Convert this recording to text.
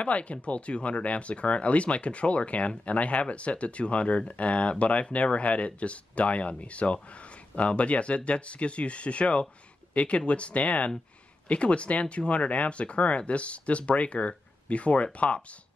bike can pull 200 amps of current. At least my controller can, and I have it set to 200, but I've never had it just die on me. So, but yes, that gives you to show it could withstand 200 amps of current, this breaker, before it pops.